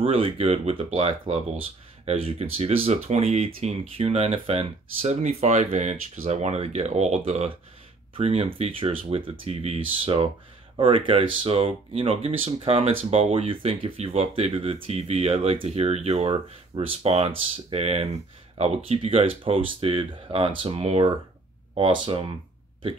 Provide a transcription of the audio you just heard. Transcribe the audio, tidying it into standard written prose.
Really good with the black levels, as you can see. This is a 2018 Q9FN 75 inch because I wanted to get all the premium features with the TV. So, all right, guys, so, you know, give me some comments about what you think if you've updated the TV. I'd like to hear your response, and I will keep you guys posted on some more awesome pictures.